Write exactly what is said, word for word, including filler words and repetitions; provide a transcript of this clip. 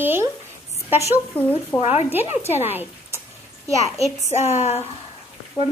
Special food for our dinner tonight. Yeah, it's uh, we're